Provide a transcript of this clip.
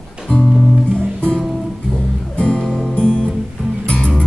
(no speech)